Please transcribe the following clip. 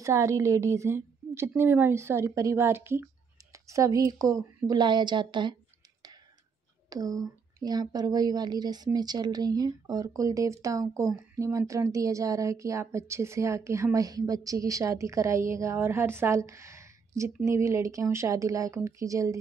सारी लेडीज़ हैं, जितनी भी हमारी सॉरी परिवार की, सभी को बुलाया जाता है। तो यहाँ पर वही वाली रस्में चल रही हैं और कुल देवताओं को निमंत्रण दिया जा रहा है कि आप अच्छे से आके हमारी बच्ची की शादी कराइएगा और हर साल जितनी भी लड़कियां हों शादी लायक उनकी जल्दी।